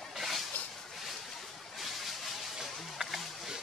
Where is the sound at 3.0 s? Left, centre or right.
Centre.